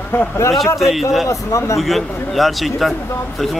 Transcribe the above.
Rakip de iyiydi. Bugün gerçekten takım